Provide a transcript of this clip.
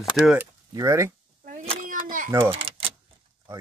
Let's do it. You ready? I'm getting on that. Noah.